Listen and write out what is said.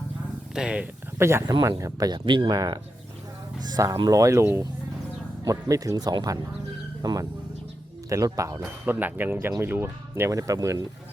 แต่ประหยัดน้ำมันครับ ประหยัดวิ่งมา 300 โล หมดไม่ถึง 2,000 น้ำมัน แต่รถเปล่านะ รถหนักยังไม่รู้ ยังไม่ได้ประเมิน